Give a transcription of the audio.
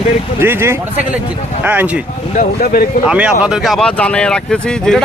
জি জি, হ্যাঁ আনছি। আমি আপনাদেরকে আবার জানিয়ে রাখতেছি যে।